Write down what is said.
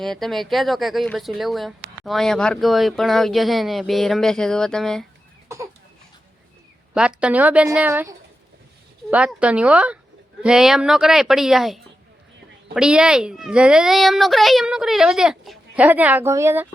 તમે કહેજો કે કયું બચ્ચું લેવું એમ. તો અહીંયા ભાર્ગવ પણ આવી ગયો છે ને બે રમે છે. તો તમે બાત તો નહીં હો બેન ને, હવે બાત તો નહીં હો. લે, એમ ન કરાય, પડી જાય, પડી જાય. જે જે જે, એમ ન કરાય, એમ ન કરાય. રહેવા દે, રહેવા દે, આગો વ્યા.